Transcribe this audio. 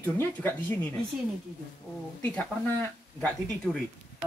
Tidurnya juga di sini, Nek? Di sini tidur. Oh, tidak pernah nggak ditiduri?